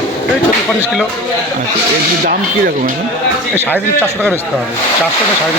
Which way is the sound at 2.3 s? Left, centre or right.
Right.